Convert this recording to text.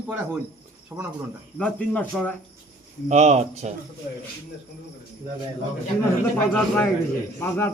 পরে হইল স্বপ্ন পূরণটা? বা 3 মাস পরে। ও আচ্ছা। 3 মাস 5,000 টাকা গেছে, 5,000।